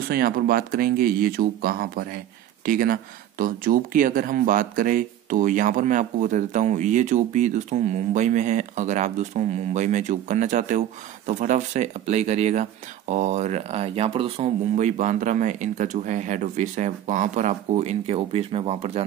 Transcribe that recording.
दोस्तों यहाँ पर बात करेंगे ये जॉब कहाँ पर है, ठीक है ना। तो जॉब की अगर हम बात करें तो यहाँ पर मैं आपको बता देता हूँ ये जॉब भी दोस्तों मुंबई में है। अगर आप दोस्तों मुंबई में जॉब करना चाहते हो तो फटाफट से अप्लाई करिएगा। और यहाँ पर दोस्तों मुंबई बांद्रा में इनका जो है हेड ऑफिस है, वहाँ पर आपको इनके ऑफिस में वहाँ पर जाना।